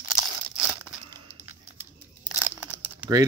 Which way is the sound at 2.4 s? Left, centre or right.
Centre.